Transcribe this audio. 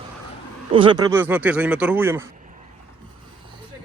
Уже приблизно тиждень ми торгуємо.